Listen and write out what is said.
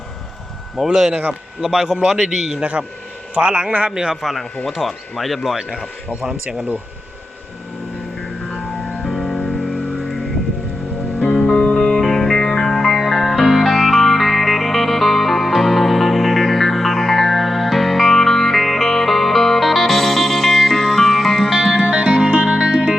บอกไว้เลยนะครับ ระบายความร้อนได้ดีนะครับ ฝาหลังนะครับนี่ครับฝาหลังผมก็ถอดไว้เรียบร้อยนะครับลองฟังน้ำเสียงกันดู